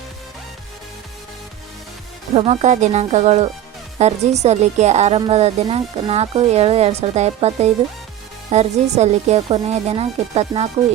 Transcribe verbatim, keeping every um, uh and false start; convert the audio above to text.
ಪ್ರಮುಖ ದಿನಾಂಕಗಳು: ಅರ್ಜಿ ಸಲ್ಲಿಕೆ ಆರಂಭದ ದಿನಾಂಕ ನಾಲ್ಕು ಏಳು ಎರಡು ಸಾವಿರದ ಇಪ್ಪತ್ತೈದು. ಅರ್ಜಿ ಸಲ್ಲಿಕೆಯ ಕೊನೆಯ ದಿನಾಂಕ ಇಪ್ಪತ್ತ್ನಾಲ್ಕು.